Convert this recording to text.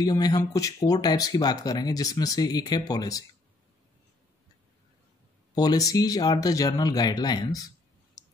Video में हम कुछ और टाइप्स की बात करेंगे, जिसमें से एक है policy. Policies are the general guidelines.